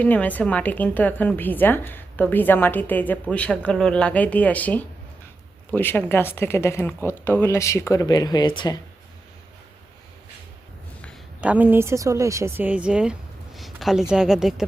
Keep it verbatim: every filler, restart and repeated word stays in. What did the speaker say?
নেমেছে, মাটি কিন্তু এখন ভিজা। তো ভিজা মাটিতে এই যে পুঁই শাকগুলো লাগাই দিয়ে আসি। পুঁই শাক গাছ থেকে দেখেন কতগুলো শিকড় বের হয়েছে। তা আমি নিচে চলে এসেছি, এই যে খালি জায়গা দেখতে।